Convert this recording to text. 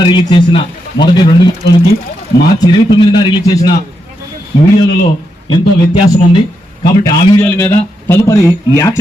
Release చేసిన మొదటి రెండు వీడియోలకి మార్చి 29న రిలీజ్ చేసిన వీడియోలలో ఎంతో వ్యత్యాసం ఉంది. కాబట్టి ఆ వీడియోల మీద తదుపరి యాక్షన్.